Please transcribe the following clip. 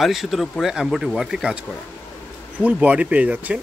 আড়ি সুতোর উপরে এমব্রয়ডারি ওয়ার্কে কাজ করা, ফুল বডি পেয়ে যাচ্ছেন।